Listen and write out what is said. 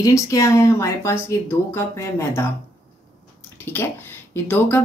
Ingredients क्या है हमारे पास, ये 2 कप है मैदा, ठीक है, ये 2 कप।